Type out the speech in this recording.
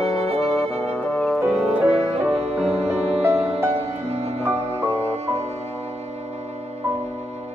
(no speech)